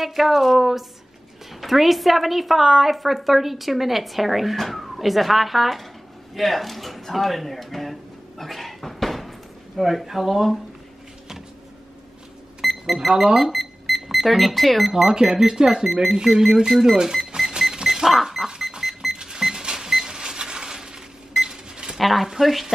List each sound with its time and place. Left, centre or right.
0.0 s a woman's voice: centre
6.3 s a sound: centre
9.8 s a woman's voice: centre
12.6 s a sound: centre
13.1 s speech: centre
13.5 s cash register: centre
14.0 s speech: centre
14.9 s a woman's voice: centre
17.5 s a sound: centre
19.1 s cash register: centre
22.0 s a woman's voice: centre